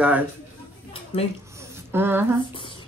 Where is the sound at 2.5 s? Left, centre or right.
Centre.